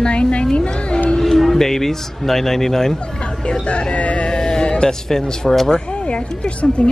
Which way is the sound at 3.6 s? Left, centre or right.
Left.